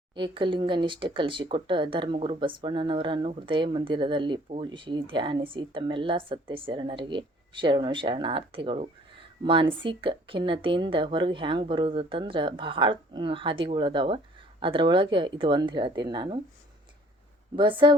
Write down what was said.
ಏಕಲಿಂಗ ನಿಷ್ಠೆ ಕಲಿಸಿಕೊಟ್ಟ ಧರ್ಮಗುರು ಬಸವಣ್ಣನವರನ್ನು ಹೃದಯ ಮಂದಿರದಲ್ಲಿ ಪೂಜಿಸಿ ಧ್ಯಾನಿಸಿ ತಮ್ಮೆಲ್ಲ ಸತ್ಯ ಶರಣರಿಗೆ ಶರಣು ಶರಣಾರ್ಥಿಗಳು. ಮಾನಸಿಕ ಖಿನ್ನತೆಯಿಂದ ಹೊರಗೆ ಹ್ಯಾಂಗೆ ಬರೋದಂತಂದ್ರೆ ಭಾಳ ಹಾದಿಗಳದಾವ. ಅದರೊಳಗೆ ಇದು ಒಂದು ಹೇಳ್ತೀನಿ ನಾನು. ಬಸವ.